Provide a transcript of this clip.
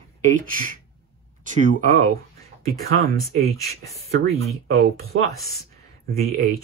H2O becomes H3O plus the